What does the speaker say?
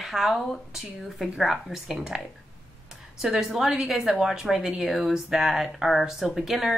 How to figure out your skin type. So there's a lot of you guys that watch my videos that are still beginners.